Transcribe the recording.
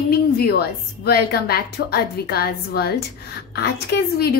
Evening viewers, welcome back to Advika's World. आज के इस वीडियो